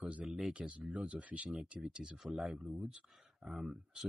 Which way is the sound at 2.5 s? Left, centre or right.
Centre.